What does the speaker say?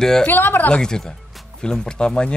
Film apa pertama? Lagi cerita. Film pertamanya.